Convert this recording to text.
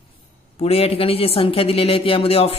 पुढे या ठिकाणी जे संख्या दिलेल्या आहेत यामध्ये ऑप्शन.